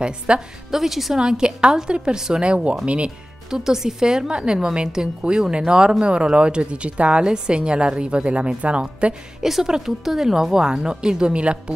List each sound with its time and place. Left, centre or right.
0.3 s a woman's voice: right
0.7 s speech: centre
1.2 s a woman's voice: centre
2.4 s a woman's voice: right
3.4 s a woman's voice: centre; by 9.1 s right
9.4 s speech: centre; by 11.7 s right